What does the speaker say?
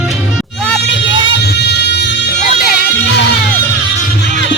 તો આપણી ગેંગ.